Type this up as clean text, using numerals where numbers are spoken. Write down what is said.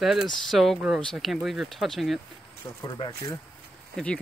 That is so gross. I can't believe you're touching it. So I put her back here? If you